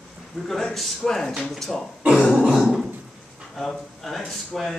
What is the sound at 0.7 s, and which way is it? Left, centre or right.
Speech, centre.